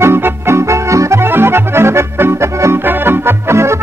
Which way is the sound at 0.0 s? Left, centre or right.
Right.